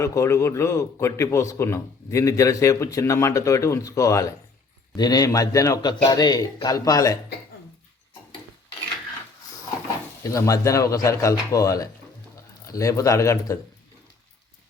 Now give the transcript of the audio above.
కోడిగుడ్లు కొట్టి పోసుకున్నాం. దీన్ని జరసేపు చిన్న మంటతోటి ఉంచుకోవాలి. దీన్ని మధ్యాహ్నం ఒక్కసారి కలపాలి. ఇలా మధ్యాహ్నం ఒకసారి కలుపుకోవాలి, లేకపోతే అడగంటుతుంది.